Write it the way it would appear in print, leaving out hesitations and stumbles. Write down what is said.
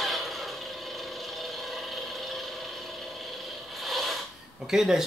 Okay, that is